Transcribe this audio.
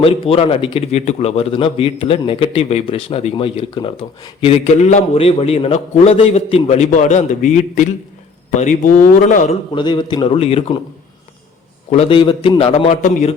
மாதிரி பூரான் அடிக்கடி வீட்டுக்குள்ளே வருதுன்னா வீட்டில் நெகட்டிவ் வைப்ரேஷன் அதிகமாக இருக்குன்னு அர்த்தம். இதுக்கெல்லாம் ஒரே வழி என்னன்னா, குலதெய்வத்தின் வழிபாடு. அந்த வீட்டில் பரிபூரண அருள், குலதெய்வத்தின் அருள் இருக்கணும். குலதெய்வத்தின் நடமாட்டம்.